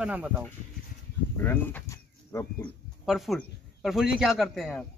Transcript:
नाम बताओ। मेरा नाम प्रफुल्ल। प्रफुल्ल। प्रफुल्ल जी क्या करते हैं आप?